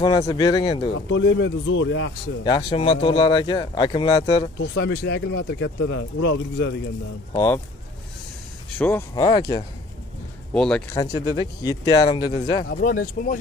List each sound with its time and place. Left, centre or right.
0.3 s speech: centre
1.0 s speech: left
2.4 s speech: left
4.6 s speech: left
7.3 s speech: centre
8.7 s speech: centre
10.5 s speech: centre
11.0 s speech: centre
12.7 s speech: left